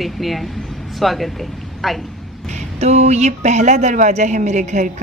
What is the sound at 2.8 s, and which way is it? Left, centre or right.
A woman's voice, right.